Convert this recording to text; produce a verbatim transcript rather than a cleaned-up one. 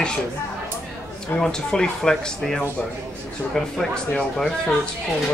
We want to fully flex the elbow. So we're going to flex the elbow through its full